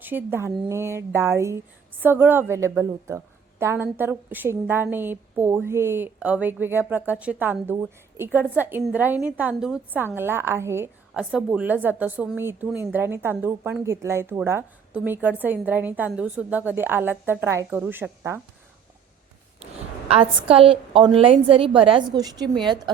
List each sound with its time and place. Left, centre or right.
0.0 s a woman's voice: centre
20.1 s a woman's voice: right